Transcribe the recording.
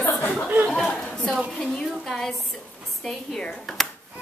So can you guys stay here?